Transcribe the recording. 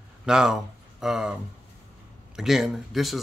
Now, again, this is